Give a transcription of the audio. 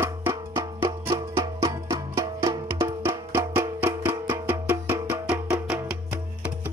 (no speech)